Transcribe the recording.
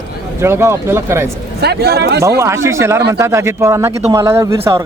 जळगाव आपल्याला करायचं आहे. भाऊ, आशिष शेलार म्हणतात अजित पवारांना की तुम्हाला जर वीर सावरकर.